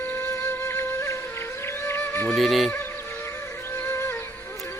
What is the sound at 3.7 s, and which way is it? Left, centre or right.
Music, left.